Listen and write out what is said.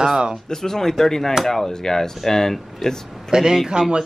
Oh. This was only $39, guys, and it's pretty beefy. It didn't come with